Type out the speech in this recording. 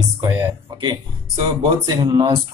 Square. Okay, so both side.